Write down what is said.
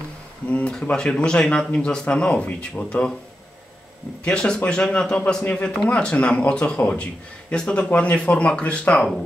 Chyba się dłużej nad nim zastanowić, bo to pierwsze spojrzenie na ten obraz nie wytłumaczy nam, o co chodzi. Jest to dokładnie forma kryształu.